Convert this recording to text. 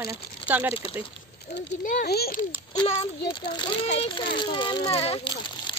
Chagari kwtwi.